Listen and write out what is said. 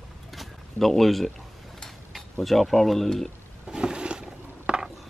Don't lose it, which I'll probably lose it.